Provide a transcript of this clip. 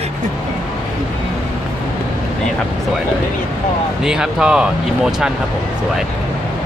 นี่ครับสวยเลย นี่ครับท่อ Emotion ครับผมสวย